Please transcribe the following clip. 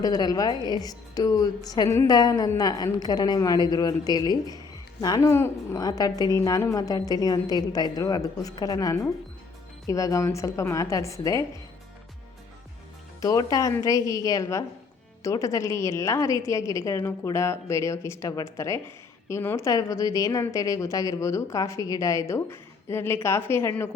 ನೋಡಿದ್ರಲ್ವ ಎಷ್ಟು ಚಂದ ನನ್ನ ಅನುಕರಣೆ ಮಾಡಿದರು ಅಂತೇಳಿ. ನಾನು ಮಾತಾಡ್ತೀನಿ, ನಾನು ಮಾತಾಡ್ತೀನಿ ಅಂತ ಹೇಳ್ತಾಯಿದ್ರು. ಅದಕ್ಕೋಸ್ಕರ ನಾನು ಇವಾಗ ಒಂದು ಸ್ವಲ್ಪ ಮಾತಾಡಿಸಿದೆ. ತೋಟ ಅಂದರೆ ಹೀಗೆ ಅಲ್ವಾ? ತೋಟದಲ್ಲಿ ಎಲ್ಲ ರೀತಿಯ ಗಿಡಗಳನ್ನು ಕೂಡ ಬೆಳೆಯೋಕೆ ಇಷ್ಟಪಡ್ತಾರೆ. ನೀವು ನೋಡ್ತಾ ಇರ್ಬೋದು, ಇದೇನಂತೇಳಿ ಗೊತ್ತಾಗಿರ್ಬೋದು, ಕಾಫಿ ಗಿಡ ಇದು. ಇದರಲ್ಲಿ ಕಾಫಿ ಹಣ್ಣು.